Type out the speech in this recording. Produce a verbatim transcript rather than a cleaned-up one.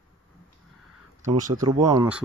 Потому что труба у нас